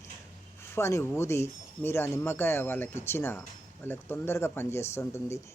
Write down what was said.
ఫ్ అని ఊది మీరు ఆ నిమ్మకాయ వాళ్ళకి ఇచ్చిన వాళ్ళకి తొందరగా పనిచేస్తుంటుంది.